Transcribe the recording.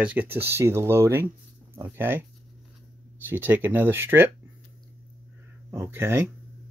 Guys get to see the loading. Okay. So you take another strip. Okay.